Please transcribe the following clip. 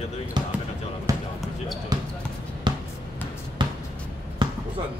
Gathering 啊，别个叫啦，别个叫，直接。我是很。